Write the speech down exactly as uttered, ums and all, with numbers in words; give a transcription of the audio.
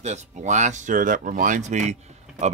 This blaster that reminds me of